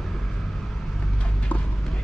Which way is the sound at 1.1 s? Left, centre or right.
Left.